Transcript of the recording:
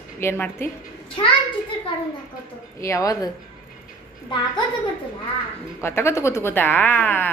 ಏನು ಮಾಡ್ತಿ? छान चित्र काढून दाखवतो. ಯಾವುದು? दाखवतो का तुला? ಗೊತ್ತ ಗೊತ್ತು ಗೊತ್ತು ಗೊತ್ತಾ.